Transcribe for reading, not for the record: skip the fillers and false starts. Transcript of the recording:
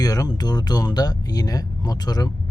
Durduğumda yine motorum.